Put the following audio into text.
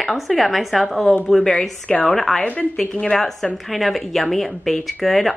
I also got myself a little blueberry scone. I have been thinking about some kind of yummy baked good.